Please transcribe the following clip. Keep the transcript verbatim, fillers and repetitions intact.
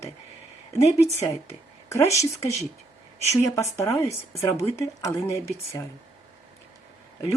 Не обіцяйте, краще скажіть, що я постараюсь зробити, але не обіцяю.